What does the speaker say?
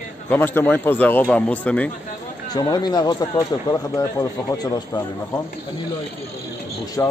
כל מה שאתם רואים פה זה הרובע המוסלמי. כשאומרים מנהרות הכותל, כל אחד היה פה לפחות שלוש פעמים, נכון? אני לא הייתי. בושה.